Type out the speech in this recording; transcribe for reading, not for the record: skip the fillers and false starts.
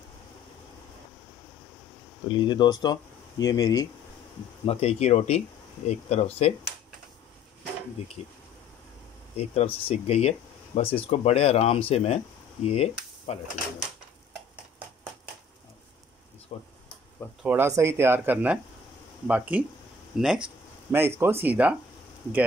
तो लीजिए दोस्तों, ये मेरी मकई की रोटी एक तरफ से देखिए एक तरफ से सिक गई है। बस इसको बड़े आराम से मैं ये पलट लूँगा। इसको बस थोड़ा सा ही तैयार करना है, बाकी नेक्स्ट मैं इसको सीधा गैस।